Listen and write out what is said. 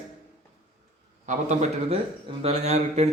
അബദ്ധം പറ്റരുത്. എന്തായാലും ഞാൻ റിട്ടേൺ.